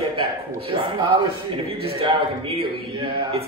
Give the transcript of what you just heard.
Get that cool shot. It's not a And if you just die like immediately, it's